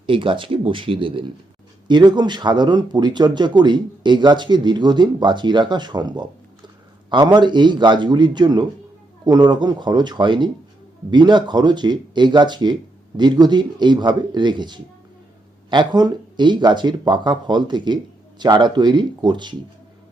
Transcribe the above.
এই গাছকে বসিয়ে দেবেন। এরকম সাধারণ পরিচর্যা করেই এই গাছকে দীর্ঘদিন বাঁচিয়ে রাখা সম্ভব। আমার এই গাছগুলির জন্য কোনো রকম খরচ হয়নি, বিনা খরচে এই গাছকে দীর্ঘদিন এইভাবে রেখেছি। এখন এই গাছের পাকা ফল থেকে চারা তৈরি করছি।